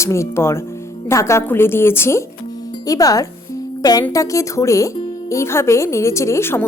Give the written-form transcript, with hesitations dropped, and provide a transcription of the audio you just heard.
Minute পর ঢাকা খুলে দিয়েছি। এবার প্যানটাকে ধরে এইভাবে নেড়েচেড়ে সমস্ত।